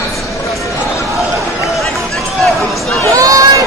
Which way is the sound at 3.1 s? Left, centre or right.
Right.